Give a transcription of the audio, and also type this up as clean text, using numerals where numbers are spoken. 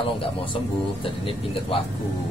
Kalau nggak mau sembuh, jadi ini pingget wagu.